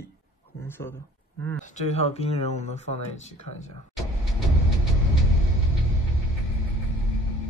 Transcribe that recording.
红色的。这套冰人我们放在一起看一下。